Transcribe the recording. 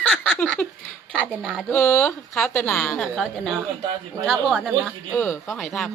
ทาแต่หน้าดู เออ ขาวแต่หน้า ขาวแต่หน้า ทาคอนำนะ เออ เขาให้ทา